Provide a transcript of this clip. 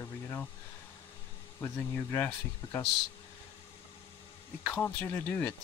You know, with the new graphic, because they can't really do it.